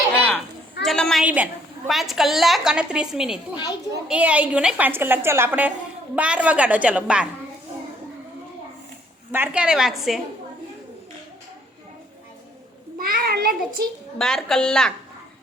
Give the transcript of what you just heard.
હા, ચલો માહીબેન, 5 કલાક અને 30 મિનિટ. એ આવી ગયું નહીં 5 કલાક. ચલો, આપણે 12 વગાડો. ચલો, 12. 12 ક્યારે વાગશે? 12 અને પછી 12 કલાક.